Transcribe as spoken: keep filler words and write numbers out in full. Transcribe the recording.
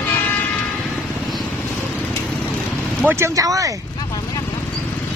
Mua trứng cháu ơi.